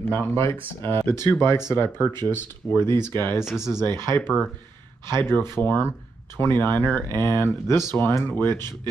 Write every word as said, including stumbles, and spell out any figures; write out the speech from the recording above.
Mountain bikes. Uh, the two bikes that I purchased were these guys. This is a Hyper Hydroform twenty-niner, and this one, which